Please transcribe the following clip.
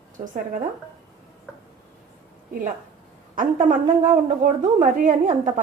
చూసారు కదా, ఇలా అంత మందంగా ఉండకూడదు మరీ అని అంత.